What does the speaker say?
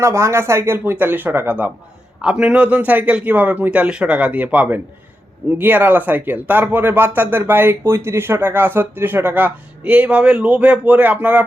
ভাঙা সাইকেল 4500 টাকা দাম, আপনি নতুন সাইকেল কিভাবে 4500 টাকা দিয়ে পাবেন, গিয়ারওয়ালা সাইকেল। তারপরে বাচ্চাদের বাইক 3500 টাকা, 3600 টাকা। এইভাবে লোভে পড়ে আপনারা।